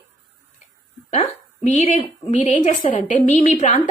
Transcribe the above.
మీరేం చేస్తారంటే మీ మీ ప్రాంత.